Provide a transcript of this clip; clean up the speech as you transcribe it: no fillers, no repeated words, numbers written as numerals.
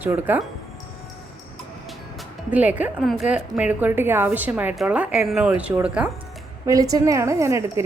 കൊടുക്കാം. ഇതിലേക്ക് നമുക്ക് മെഴുക്കുരട്ടിക്ക് ആവശ്യമായിട്ടുള്ള എണ്ണ ഒഴിച്ചു കൊടുക്കാം. വെളിച്ചെണ്ണയാണ് ഞാൻ എടുത്തിരിക്കുന്നത്.